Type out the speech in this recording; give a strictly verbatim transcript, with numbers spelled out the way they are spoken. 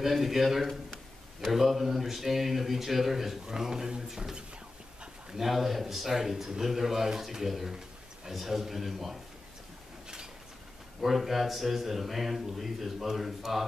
Been together, their love and understanding of each other has grown and matured. And now they have decided to live their lives together as husband and wife. The Word of God says that a man will leave his mother and father.